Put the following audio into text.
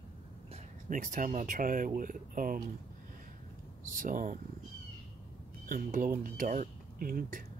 Next time I'll try it with some glow-in-the-dark ink.